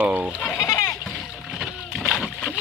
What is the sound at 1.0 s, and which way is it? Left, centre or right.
Boat, centre.